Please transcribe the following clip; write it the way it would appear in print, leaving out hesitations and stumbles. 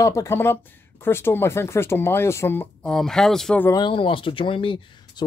Topic coming up. Crystal, my friend Crystal Myers from Harrisville, Rhode Island, wants to join me. So